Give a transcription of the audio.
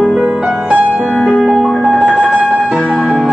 (no speech)